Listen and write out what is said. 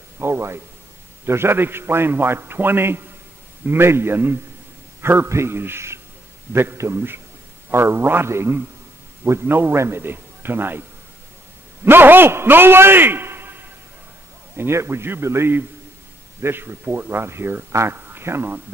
All right. Does that explain why 20 million herpes victims are rotting with no remedy tonight? No hope, no way! And yet, would you believe this report right here? I cannot